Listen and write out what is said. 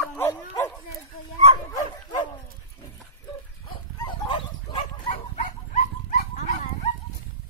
Lo menos le podían haber puesto ámbar.